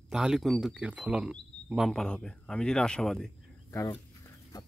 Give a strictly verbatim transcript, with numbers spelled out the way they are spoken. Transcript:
তাহলে কিন্তু এর ফলন বাম্পার হবে, আমি যেটা আশাবাদী। কারণ।